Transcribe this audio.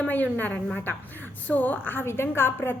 ఉన్నారనమాట. సో ఆ విధంగా ప్రతి